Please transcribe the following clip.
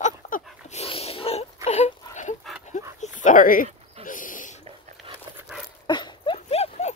Sorry.